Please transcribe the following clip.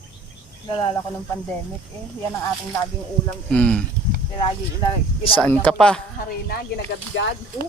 Nalala ko ng pandemic eh. Yan ang ating laging ulam eh. Saan ka pa? Ng harina, ginagadgad.